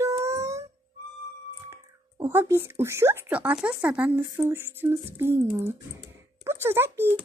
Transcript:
Oha, biz uçuyoruz arkadaşlar, ben nasıl uçtuğumuzu bilmiyorum. Bu da bir.